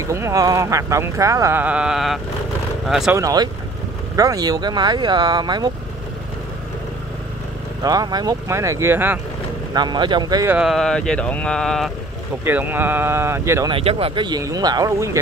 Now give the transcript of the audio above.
Cũng hoạt động khá là sôi nổi, rất là nhiều cái máy múc đó, máy múc máy này kia ha, nằm ở trong cái giai đoạn thuộc giai đoạn này chắc là cái viện dưỡng lão đó quý anh chị.